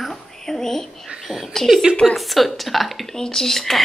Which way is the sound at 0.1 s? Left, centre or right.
Centre.